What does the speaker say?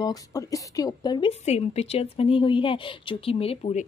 Box और इसके ऊपर भी सेम पिक्चर्स बनी हुई है जो कि मेरे पूरे।